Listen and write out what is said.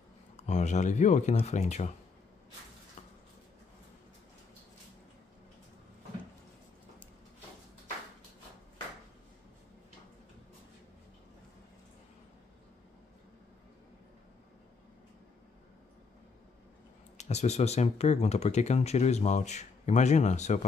Ó, já aliviou aqui na frente, ó. As pessoas sempre perguntam por que que eu não tiro o esmalte. Imagina se eu